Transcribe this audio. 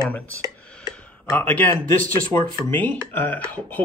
Again, this just worked for me.